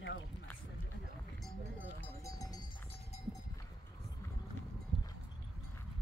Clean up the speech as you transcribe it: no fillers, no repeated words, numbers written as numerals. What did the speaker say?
اللهم صل على محمد و آل محمد.